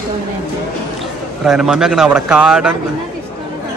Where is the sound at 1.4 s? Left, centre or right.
Centre.